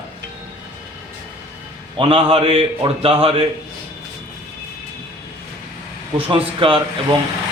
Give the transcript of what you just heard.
অনাহারে, অর্ধাহারে, কুসংস্কার এবং